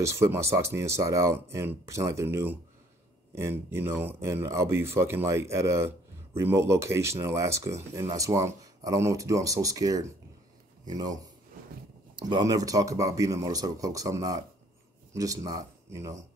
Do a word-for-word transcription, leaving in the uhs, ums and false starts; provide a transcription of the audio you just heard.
Just flip my socks on the inside out and pretend like they're new. And, you know, and I'll be fucking like at a remote location in Alaska. And that's why I'm, I don't know what to do. I'm so scared, you know. But I'll never talk about being in a motorcycle club because I'm not. I'm just not, you know.